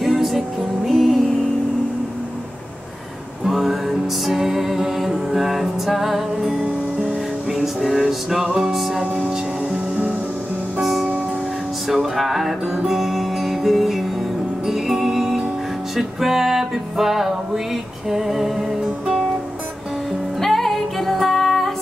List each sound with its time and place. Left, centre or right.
0.0 s music: centre
3.4 s music: centre
6.6 s music: right
7.5 s music: centre
8.7 s music: centre
9.0 s music: right
10.8 s music: centre
20.1 s music: centre